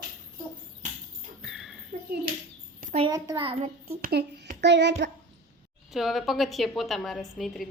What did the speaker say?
જો હવે પગથિયે પોતા મારે છે નૈત્રી.